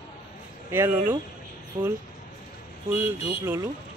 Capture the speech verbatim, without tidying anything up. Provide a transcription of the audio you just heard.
এয়া ল'লোঁ ফুল ফুল ধূপ ল'লোঁ।